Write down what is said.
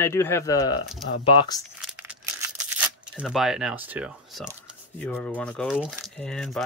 I do have the box and the buy it nows too. So you ever want to go and buy.